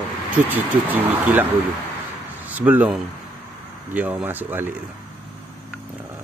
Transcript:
Cuci-cuci kilap dulu sebelum dia masuk balik tu.